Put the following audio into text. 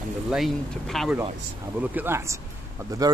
And the lane to paradise. Have a look at that. At the very